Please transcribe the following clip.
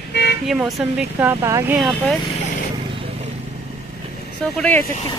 ये मौसम्बी का बाग है यहाँ पर। सो कुठे घ्यायचं?